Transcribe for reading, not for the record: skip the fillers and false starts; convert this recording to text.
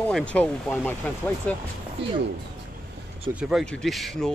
I'm told by my translator, field. So it's a very traditional